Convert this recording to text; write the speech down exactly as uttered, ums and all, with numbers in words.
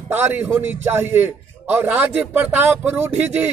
तारी होनी चाहिए। और राजीव प्रताप रूढ़ी जी।